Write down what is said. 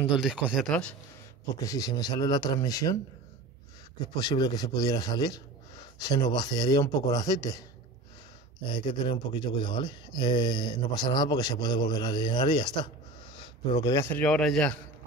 El disco hacia atrás, porque si se me sale la transmisión, que es posible que se pudiera salir, se nos vaciaría un poco el aceite. Hay que tener un poquito de cuidado, ¿vale? No pasa nada porque se puede volver a llenar y ya está. Pero lo que voy a hacer yo ahora es ya.